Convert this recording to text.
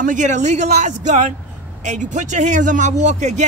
I'm gonna get a legalized gun, and you put your hands on my walker again.